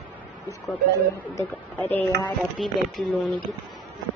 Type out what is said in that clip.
इसको देखो, अरे यार अभी बैटरी लो होनी थी।